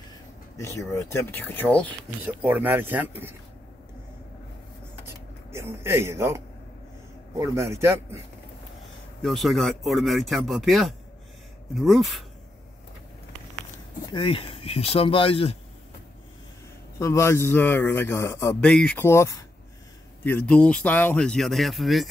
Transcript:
Here's your temperature controls. These are automatic temp. There you go. Automatic temp. You also got automatic temp up here in the roof. Okay, here's your sun visor. Sun visors are like a beige cloth. The dual style is the other half of it.